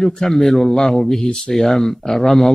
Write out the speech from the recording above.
يكمل الله به صيام رمضان.